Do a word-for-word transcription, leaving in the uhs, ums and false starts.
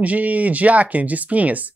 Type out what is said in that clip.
De, de acne, de espinhas.